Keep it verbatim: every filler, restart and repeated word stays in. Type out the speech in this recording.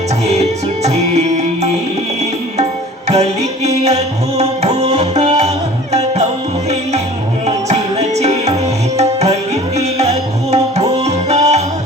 చేర్చు చేయి, కలికియకు భూకాంత కౌగిలించిన చేయి, కలికియకు భూకాంత.